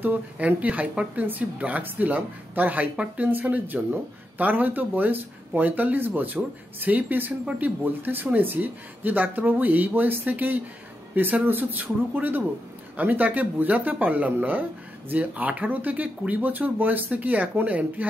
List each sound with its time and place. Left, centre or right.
0.0 s speech: right